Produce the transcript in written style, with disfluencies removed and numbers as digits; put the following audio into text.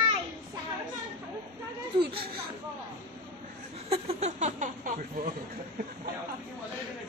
最吃屎。